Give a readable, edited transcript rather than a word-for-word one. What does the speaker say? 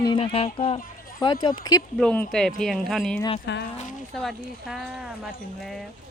นี้นะคะ ก็ขอจบคลิปลงแต่เพียงเท่านี้นะคะ สวัสดีค่ะมาถึงแล้ว